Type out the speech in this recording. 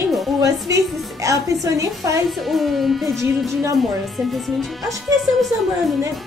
Ou às vezes a pessoa nem faz um pedido de namoro, simplesmente acho que estamos namorando, né?